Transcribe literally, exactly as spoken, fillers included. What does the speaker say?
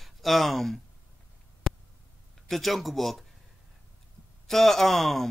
Um, The Jungle Book. The um.